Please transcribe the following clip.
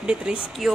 Update rescue.